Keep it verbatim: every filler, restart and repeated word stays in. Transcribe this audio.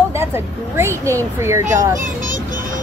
That's a great name for your dog.